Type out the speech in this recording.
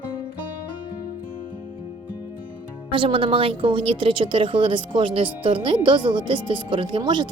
Смажимо на маленькому вогні 3-4 хвилини з кожної сторони до золотистої скоринки. Можете